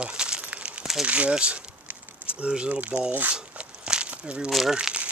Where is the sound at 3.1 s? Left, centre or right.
Right.